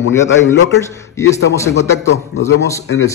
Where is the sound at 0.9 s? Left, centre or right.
Centre.